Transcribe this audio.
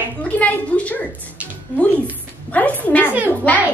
Look at Maddie's blue shirt. Moody's. Why did I say Maddie? This is white.